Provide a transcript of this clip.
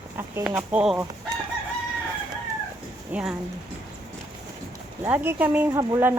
Aking apo. Yan. Lagi kaming habulan.